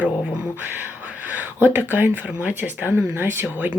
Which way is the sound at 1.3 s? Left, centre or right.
Right.